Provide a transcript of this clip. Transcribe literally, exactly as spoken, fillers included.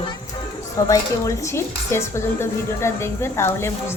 সবাইকে বলছি শেষ পর্যন্ত ভিডিওটা দেখবে, তাহলে বুঝতে।